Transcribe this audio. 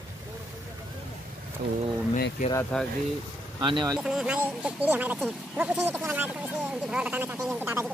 तो मैं कह रहा था कि आने वाले हमारे जो पीढ़ी, हमारे बच्चे हैं, वो पूछेंगे किसने बनवाया, तो इसलिए उनकी धरोहर बताना चाहते हैं उनके दादाजी।